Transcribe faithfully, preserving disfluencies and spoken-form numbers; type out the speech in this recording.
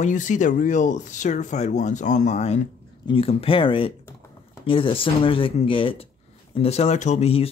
When you see the real certified ones online and you compare it, it is as similar as it can get. And the seller told me he used